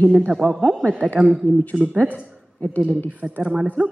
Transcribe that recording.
ይህንን ተቋቁሞ መጠቀም የሚችሉበት እድል እንዲፈጠር ማለት ነው።